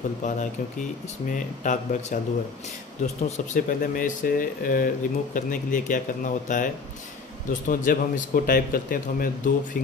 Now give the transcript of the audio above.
खुल पा रहा है क्योंकि इसमें टॉकबैक चालू है। दोस्तों सबसे पहले मैं इसे रिमूव करने के लिए क्या करना होता है दोस्तों, जब हम इसको टाइप करते हैं तो हमें दो।